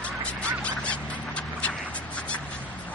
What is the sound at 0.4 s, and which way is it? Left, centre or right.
Quack, centre.